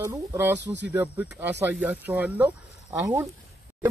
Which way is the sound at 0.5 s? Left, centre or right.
Right.